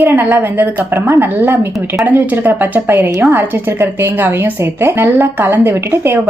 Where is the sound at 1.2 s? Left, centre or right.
Right.